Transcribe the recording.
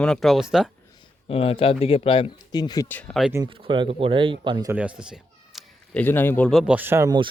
এমন একটা অবস্থা, চারদিকে প্রায় 3 ফিট, 2.5-3 ফিট খোঁড়ার পরেই পানি চলে আসতেছে। এই জন্য আমি বলবো বর্ষার মৌসুম।